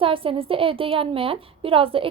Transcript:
İsterseniz de evde yenmeyen biraz da